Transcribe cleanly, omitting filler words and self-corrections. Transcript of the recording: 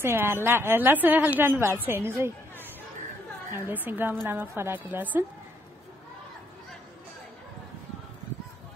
लसुन हालिरहनु भएको छ हेर्नुहोस् है। हामीले चाहिँ गमलामा फलाएको लसुन।